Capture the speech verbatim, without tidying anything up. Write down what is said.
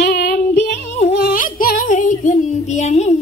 งเพียงหัวก็ให้ขึ้นเพียง